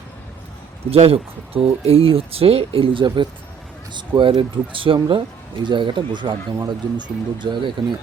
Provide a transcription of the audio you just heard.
তো যাই হোক, তো এই হচ্ছে এলিজাবেথ স্কোয়ারে ঢুকছি আমরা। এই জায়গাটা বসে আড্ডা মারার জন্য সুন্দর জায়গা। এখানে।